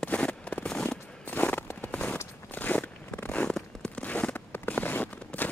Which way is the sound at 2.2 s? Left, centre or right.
Left.